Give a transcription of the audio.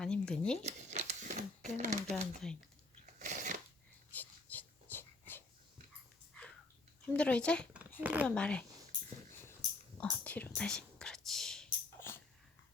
안 힘드니? 꽤나 오래 앉아있네. 힘들어 이제? 힘들면 말해. 뒤로 다시. 그렇지.